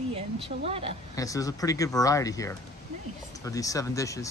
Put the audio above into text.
The enchilada. Yeah, so there's a pretty good variety here. Nice. For these 7 dishes.